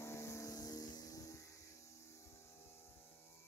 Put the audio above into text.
(no speech)